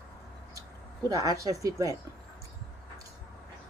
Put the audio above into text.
ผู้ใดอัดใส่ฟรีซไว้